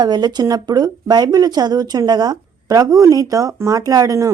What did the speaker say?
వెళ్ళుచున్నప్పుడు Bible చదువుచుండగా ప్రభువు నీతో మాట్లాడును.